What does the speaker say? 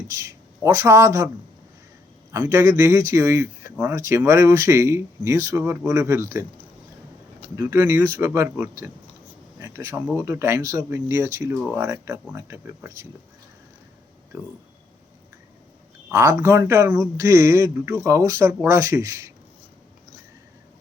অসাধারণ। আমি তাকে দেখেছি ওই ওনার চেম্বারে বসেই নিউজ পেপার পড়ে ফেলতেন, দুটো নিউজ পেপার পড়তেন, একটা সম্ভবত টাইমস অফ ইন্ডিয়া ছিল আর একটা কোন একটা পেপার ছিল। তো আধ ঘন্টার মধ্যে দুটো কাগজ তার পড়া শেষ।